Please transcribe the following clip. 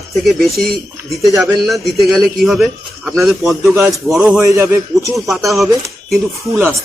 থেকে বেশি দিতে যাবেন না, দিতে গেলে কি হবে, আপনাদের পদ্ম গাছ বড় হয়ে যাবে, প্রচুর পাতা হবে, কিন্তু ফুল আসবে।